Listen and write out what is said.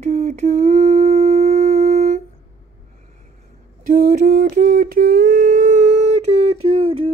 Do do do do do do do.